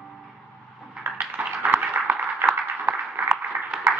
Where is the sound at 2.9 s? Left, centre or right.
Right.